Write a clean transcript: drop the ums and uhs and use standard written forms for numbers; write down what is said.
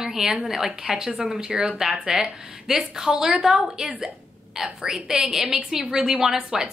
Your hands and it like catches on the material, that's it. This color though is everything. It makes me really want to sweat.